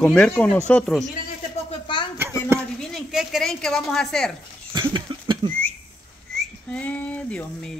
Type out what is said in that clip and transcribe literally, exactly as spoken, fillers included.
Comer con nosotros. Si miren este poco de pan, que nos adivinen qué creen que vamos a hacer. Eh, Dios mío.